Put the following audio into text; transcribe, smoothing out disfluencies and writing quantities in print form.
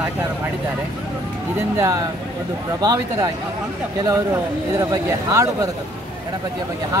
ಸಹಕಾರ ಮಾಡಿದ್ದಾರೆ. ಇದರಿಂದ ಒಂದು ಪ್ರಭಾವಿತರಾಗಿ ಕೆಲವರು ಇದರ ಬಗ್ಗೆ ಹಾಡು ಬರೆದರು, ಗಣಪತಿಯ ಬಗ್ಗೆ.